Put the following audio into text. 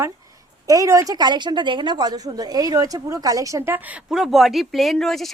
এই রয়েছে কালেকশনটা, দেখে নাও কত সুন্দর। এই রয়েছে পুরো কালেকশনটা, পুরো বডি প্লেন রয়েছে।